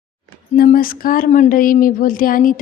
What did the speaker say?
नमस्कार मंडळी, मी बोलते आणि.